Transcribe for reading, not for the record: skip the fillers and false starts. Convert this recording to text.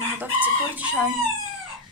Hodowcy kur dzisiaj.